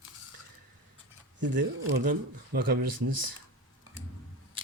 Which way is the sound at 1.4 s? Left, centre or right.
Right.